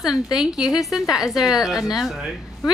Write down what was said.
Awesome, thank you. Who sent that? Is there a note? Say.